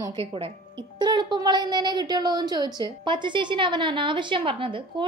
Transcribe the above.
നോക്കിക്കൂടെ, ഇത്ര എളുപ്പം വളയുന്നതിനെ കിട്ടിയുള്ളൂ എന്ന് ചോദിച്ച് പച്ചച്ചേച്ചിനെ അവൻ അനാവശ്യം പറഞ്ഞത്.